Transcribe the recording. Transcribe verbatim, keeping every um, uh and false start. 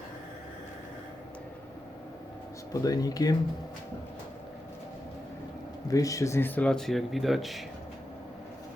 Z podajnikiem. Wyjście z instalacji, jak widać.